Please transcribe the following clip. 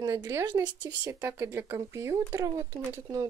Принадлежности все, так и для компьютера. Вот у меня тут ноутбук.